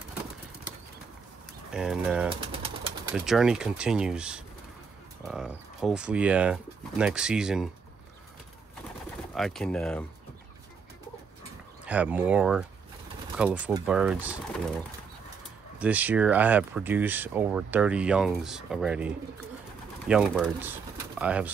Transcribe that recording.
And the journey continues. Hopefully next season I can have more colorful birds. You know, this year I have produced over 30 youngs already, young birds. I have.